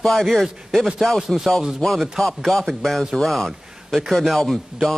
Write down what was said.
5 years, they've established themselves as one of the top gothic bands around. Their current album, Dawn.